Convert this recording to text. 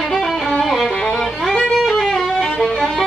(no speech)